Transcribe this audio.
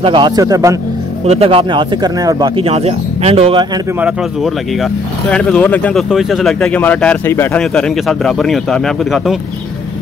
तक हाथ से होता है बंद, उधर तक आपने हाथ से करना है और बाकी जहाँ से एंड होगा एंड पे हमारा थोड़ा जोर लगेगा। तो एंड पे जोर लगता है दोस्तों, इससे लगता है कि हमारा टायर सही बैठा नहीं होता, रिम के साथ बराबर नहीं होता। मैं आपको दिखाता हूँ।